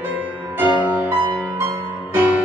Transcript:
(no speech)